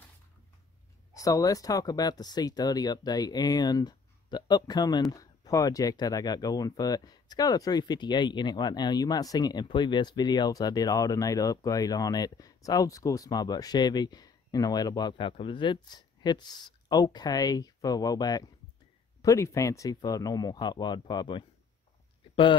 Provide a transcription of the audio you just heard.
So let's talk about the C30 update and the upcoming project that I got going for it. It's got a 358 in it right now. You might see it in previous videos. I did alternator upgrade on it. It's old school small block Chevy, you know, Edelbrock Falcon. It's okay for a rollback. Pretty fancy for a normal hot rod probably. But